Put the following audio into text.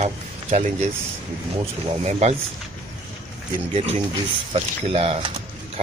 Have challenges with most of our members in getting this particular.